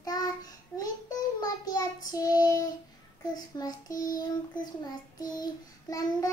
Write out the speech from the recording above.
வீட்டில் மாட்டியாச்சு. கிறிஸ்மஸ் தீயும் கிறிஸ்மஸ் தீ நன்றி.